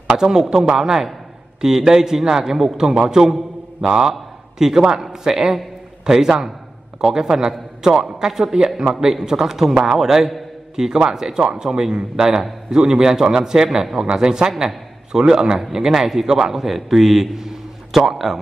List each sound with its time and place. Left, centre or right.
0.2 s a man's voice: centre